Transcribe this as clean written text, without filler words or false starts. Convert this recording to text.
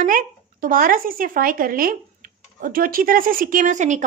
है। दोबारा से इसे फ्राई कर लें और जो अच्छी तरह से सिक्के में उसे निकाल।